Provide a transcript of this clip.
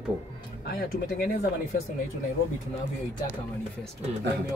Haya, tumetengeneza manifesto inaitwa Nairobi Tunavyoitaka Manifesto. Na.